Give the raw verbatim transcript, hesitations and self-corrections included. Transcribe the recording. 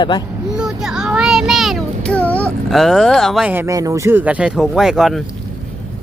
ไป หนูจะเอาให้แม่หนูถือ เออ เอาไว้ให้แม่หนูชื่อกับใช้ถุงไว้ก่อน.